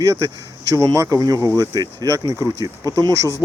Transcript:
Чи ломака в нього влетить, як не крутіть. Тому що.